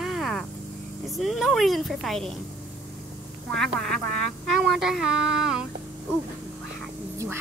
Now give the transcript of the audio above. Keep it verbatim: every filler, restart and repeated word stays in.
There's no reason for fighting. I want a house. Ooh, you.